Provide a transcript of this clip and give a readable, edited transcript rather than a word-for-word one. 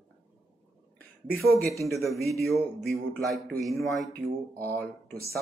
Before getting to the video, we would like to invite you all to